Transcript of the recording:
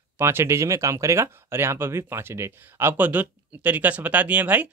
5 days में काम करेगा और यहाँ पर भी 5 डेज। आपको दो तरीका से बता दिए भाई।